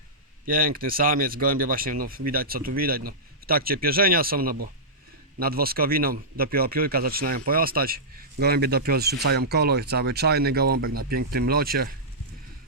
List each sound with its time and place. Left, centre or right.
0.4 s speech: right